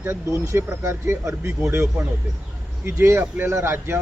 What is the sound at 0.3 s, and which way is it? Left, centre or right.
Speech, right.